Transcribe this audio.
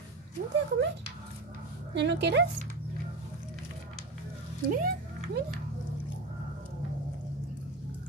Vente a comer. ¿Ya no quieres? Ven, mira.